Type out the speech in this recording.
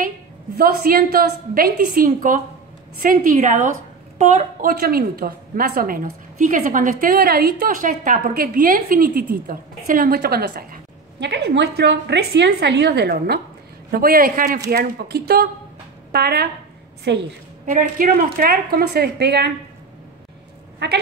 225 centígrados por 8 minutos, más o menos. Fíjense, cuando esté doradito ya está, porque es bien finititito. Se los muestro cuando salga. Y acá les muestro recién salidos del horno. Los voy a dejar enfriar un poquito para seguir. Pero les quiero mostrar cómo se despegan. Acá.